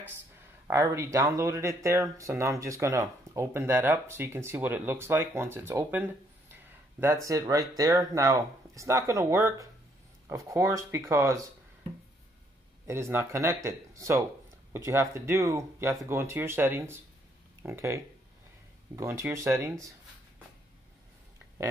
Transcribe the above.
I already downloaded it there, so now I'm just gonna open that up so you can see what it looks like once it's opened. That's it right there. Now, it's not gonna work, of course, because it is not connected. So what you have to do, you have to go into your settings, okay? Go into your settings.